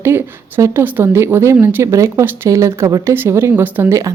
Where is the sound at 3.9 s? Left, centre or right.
Right.